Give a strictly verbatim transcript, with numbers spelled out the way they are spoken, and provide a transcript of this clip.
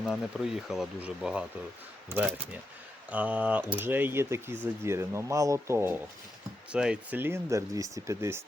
Вона не проїхала дуже багато верхня. А вже є такі задіри. Но мало того, цей циліндр двісті п'ятдесят.